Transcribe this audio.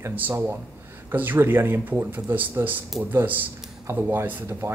and so on. Because it's really only important for this, this, or this. Otherwise, the device